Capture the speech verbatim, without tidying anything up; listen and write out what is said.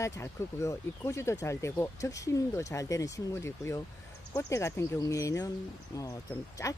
잘 크고요. 잎꽂이도 잘 되고 적심도 잘 되는 식물이고요. 꽃대 같은 경우에는 어 좀 짧.